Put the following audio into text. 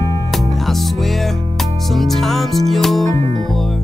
And I swear, sometimes you're.